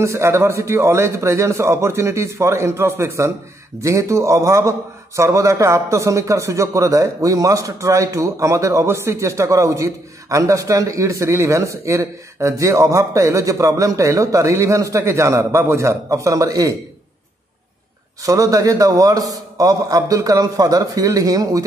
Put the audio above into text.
Adversity always presents opportunities for introspection. যেহেতু অভাব সর্বদা একটা আত্মসমীক্ষার সুযোগ করে দেয়, we must try to, আমাদের অবশ্যই চেষ্টা করা উচিত, understand it's relevance, এর যে অভাবটা এলো, যে প্রবলেমটা এলো, তার রিলিভেন্সটাকে জানার বা বোঝার। Option number A. 16 দাগে, the words of Abdul Kalam father filled him with